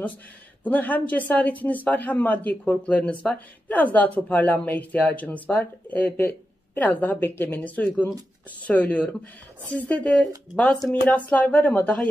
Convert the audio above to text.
Buna hem cesaretiniz var hem maddi korkularınız var. Biraz daha toparlanmaya ihtiyacınız var ve biraz daha beklemeniz uygun söylüyorum. Sizde de bazı miraslar var ama daha